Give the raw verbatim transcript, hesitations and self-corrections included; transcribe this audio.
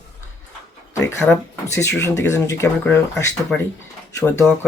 তো এই খারাপ সিচুয়েশন থেকে যেন রিকভার করে আসতে পারি, সবাই দোয়া।